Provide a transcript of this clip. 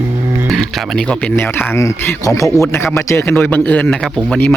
ครับอันนี้ก็เป็นแนวทางของพ่ออุ๊ดนะครับ มาเจอกันโดยบังเอิญนะครับ ผมวันนี้มา